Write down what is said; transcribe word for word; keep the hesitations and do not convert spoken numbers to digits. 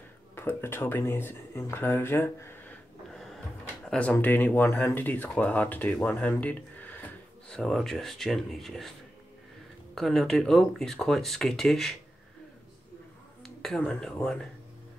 Put the tub in his enclosure. As I'm doing it one-handed, it's quite hard to do it one-handed. So I'll just gently just go a little bit. Oh, he's quite skittish. Come on, little one.